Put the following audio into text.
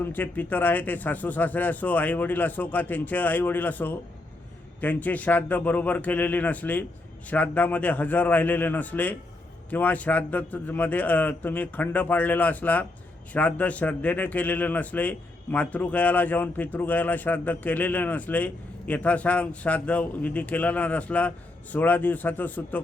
तुमचे पितर आहे ते सासू सासरे असो, आईवडील असो का त्यांचे आईवडील असो, त्यांचे श्राद्ध बरोबर केलेले नसले, श्राद्धामध्ये हजर राहिलेले नसले किंवा श्राद्धमध्ये तुम्ही खंड पाडलेला असला, श्राद्ध श्रद्धेने केलेले नसले, मातृगयाला जाऊन पितृगयाला श्राद्ध केलेले नसले, यथासांग श्राद्ध विधी केलेला नसला, 16 दिवसाचं सूतक.